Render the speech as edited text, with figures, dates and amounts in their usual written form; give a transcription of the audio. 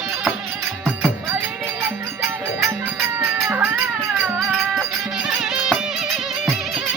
மகிழி என்னும் பேரு தானம்மா.